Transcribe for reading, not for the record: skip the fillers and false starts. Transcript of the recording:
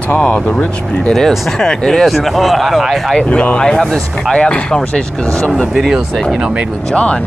The rich people. It is. It is. You know, I have this conversation because of some of the videos that, you know, made with John.